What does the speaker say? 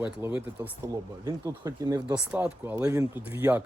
Ловити товстолоба. Він тут хоч і не в достатку, але він тут в.